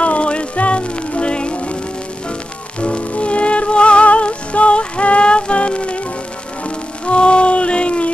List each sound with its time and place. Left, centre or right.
0.0 s music: left
2.8 s music: left
7.1 s a sound: left